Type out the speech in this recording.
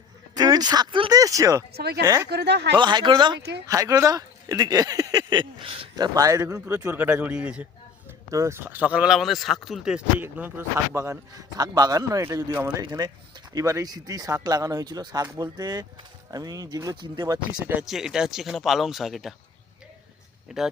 তুমি শাক তুলতে এসছো? হ্যাঁ? সবাইকে হাই করে দাও, হাই। বাবা, হাই করে দাও, হাই করে দাও এদিকে। তার পায়ে দেখুন পুরো চোরকাটা জড়িয়ে গেছে। তো সকালবেলা আমাদের শাক তুলতে এসছি, একদম পুরো শাক বাগান। শাক বাগান নয় এটা, যদি আমাদের এখানে এবার এই শীতেই শাক লাগানো হয়েছিল। শাক বলতে আমি যেগুলো চিনতে পারছি সেটা হচ্ছে, এটা হচ্ছে এখানে পালং শাক, এটা।